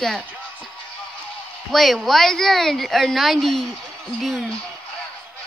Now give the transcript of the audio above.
Wait, why is there a 90 dude?